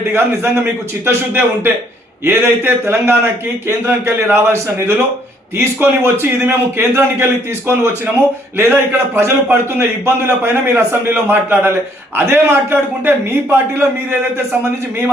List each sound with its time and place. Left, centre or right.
0.1 s a man's voice: right
8.5 s a man's voice: right